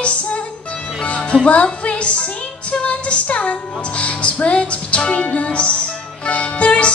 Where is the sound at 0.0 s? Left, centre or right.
Left.